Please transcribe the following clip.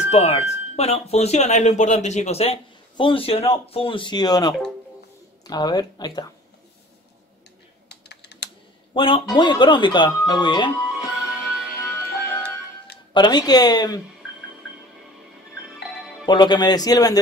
Sports. Bueno, funciona, es lo importante, chicos, ¿eh? Funcionó, funcionó. A ver, ahí está. Bueno, muy económica la Wii, ¿eh? Para mí que, por lo que me decía el vendedor,